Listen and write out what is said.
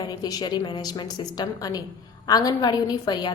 Beneficiary management system અને આંગણવાડીઓની ફરિયાદ.